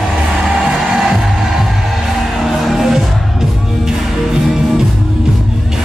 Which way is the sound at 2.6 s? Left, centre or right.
Centre.